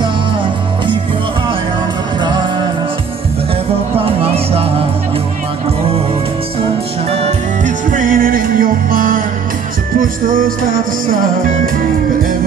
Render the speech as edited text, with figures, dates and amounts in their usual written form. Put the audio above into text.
Keep your eye on the prize, forever by my side. You're my golden sunshine. It's raining in your mind, so push those clouds aside. Forever.